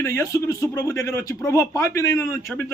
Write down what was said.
యేసుక్రీస్తు ప్రభు దగ్గర వచ్చి, ప్రభు, పాపినైనా నన్ను క్షమించ.